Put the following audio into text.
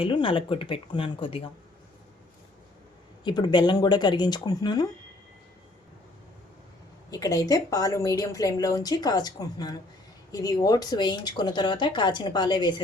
నలగొట్టి పెట్టుకున్నాను కొద్దిగా. ఇప్పుడు బెల్లం కూడా కరిగించుకుంటున్నాను. ఇక్కడైతే పాలు మీడియం ఫ్లేమ్లో ఉంచి కాచుకుంటున్నాను. ఇది ఓట్స్ వేయించుకున్న తర్వాత కాచిన పాలే.